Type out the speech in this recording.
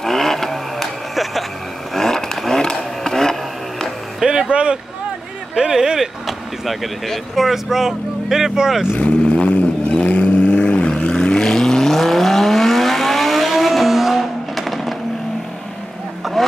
Hit it, brother. Hit it, hit it. He's not gonna hit it. For us, bro. Hit it for us.